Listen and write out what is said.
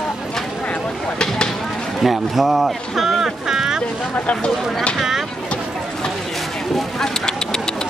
แหนมทอด ทอดครับ นะครับ